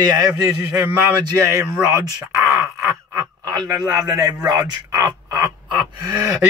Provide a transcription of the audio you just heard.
Dit is Mama J en Rog. I love the name Rog.